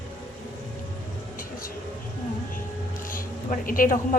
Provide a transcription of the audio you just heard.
ঠিক আছে। এবার এটা এরকমভাবে।